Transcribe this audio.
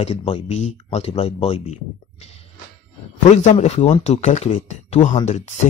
By B multiplied by B. For example, if we want to calculate 206.